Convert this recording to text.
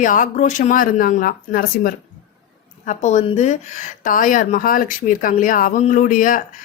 ஆக்ரோஷமாக இருந்தாங்களாம் நரசிம்மர். அப்போ வந்து தாயார் மகாலட்சுமி இருக்காங்க இல்லையா, அவங்களுடைய